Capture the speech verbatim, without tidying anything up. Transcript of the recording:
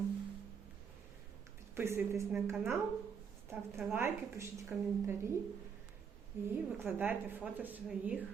Підписуйтесь на канал, ставте лайки, пишіть коментарі і викладайте фото своїх.